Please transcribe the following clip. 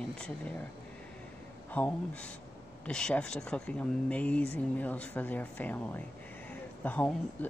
Into their homes. The chefs are cooking amazing meals for their family. The home.